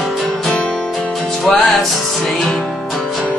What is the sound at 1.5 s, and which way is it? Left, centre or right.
Music, centre.